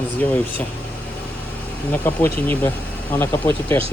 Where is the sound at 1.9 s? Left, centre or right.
Centre.